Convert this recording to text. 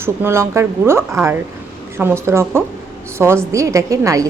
শুকনো লঙ্কার গুঁড়ো আর সমস্ত রকম সস দিয়ে এটাকে নাড়িয়ে।